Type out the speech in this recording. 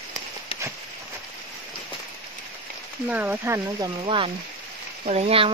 มาบ่ทันเนาะจ้ะ เมื่อวานบ่ได้ย่าง